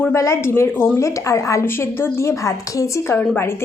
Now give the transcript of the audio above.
দুপুরবেলা ডিমের ওমলেট আর আলু সেদ্ধ দিয়ে ভাত খেয়েছি, কারণ বাড়িতে।